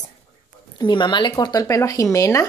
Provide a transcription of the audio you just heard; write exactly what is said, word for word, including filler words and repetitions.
Mi mamá le cortó el pelo a Jimena.